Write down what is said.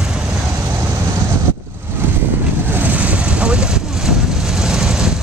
Oh, we got.